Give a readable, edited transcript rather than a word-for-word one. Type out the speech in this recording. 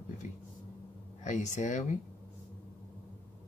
V هيساوي.